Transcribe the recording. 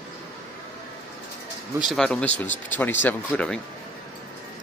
Most I've had on this one's 27 quid, I think.